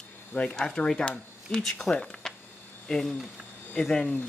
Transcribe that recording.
Like, I have to write down each clip and then